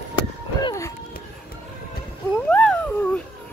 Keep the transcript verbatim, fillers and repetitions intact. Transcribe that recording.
Woo!